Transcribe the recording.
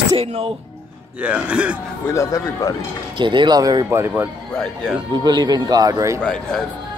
Say no. Yeah, we love everybody. Okay, they love everybody, but right, yeah. We believe in God, right? Right.